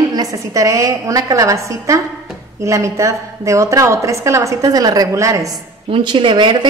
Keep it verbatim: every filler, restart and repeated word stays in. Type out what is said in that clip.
Necesitaré una calabacita y la mitad de otra o tres calabacitas de las regulares. Un chile verde.